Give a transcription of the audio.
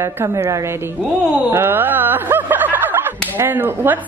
Camera ready. Ooh. Oh. And what's